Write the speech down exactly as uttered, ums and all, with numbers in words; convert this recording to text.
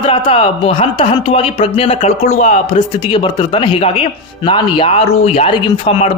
ಆತ ಹಂತ ಹಂತವಾಗಿ ಪ್ರಜ್ಞೆಯನ್ನು ಕಳ್ಕೊಳ್ಳುವ ಪರಿಸ್ಥಿತಿಗೆ ಬರ್ತಿರ್ತಾನೆ. ಹೀಗಾಗಿ ನಾನು ಯಾರು, ಯಾರಿಗೆ ಇನ್ಫಾರ್ಮ್.